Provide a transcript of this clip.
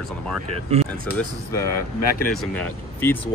On the market. And so this is the mechanism that feeds